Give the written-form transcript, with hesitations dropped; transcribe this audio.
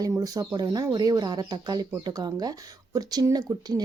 முழுசாக போட வேணாம், ஒரே ஒரு அரை தக்காளி போட்டுக்கோங்க. ஒரு சின்ன குட்டி.